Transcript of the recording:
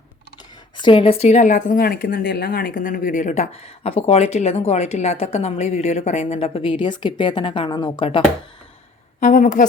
Stainless steel അല്ലാത്തതും കാണിക്കുന്നുണ്ട്, എല്ലാം കാണിക്കുന്നുണ്ട് വീഡിയോയിൽ കേട്ടോ. അപ്പോൾ ക്വാളിറ്റി ഉള്ളതും ക്വാളിറ്റി ഇല്ലാത്തൊക്കെ നമ്മൾ ഈ വീഡിയോയിൽ പറയുന്നുണ്ട്. അപ്പോൾ വീഡിയോ സ്കിപ്പ് ചെയ്യാതെ തന്നെ കാണാൻ നോക്കാം കേട്ടോ. അപ്പോൾ നമുക്ക്.